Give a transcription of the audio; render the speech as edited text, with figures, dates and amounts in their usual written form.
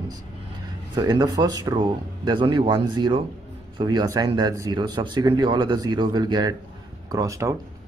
So in the first row there's only 1 0, so we assign that 0. Subsequently all other 0 will get crossed out.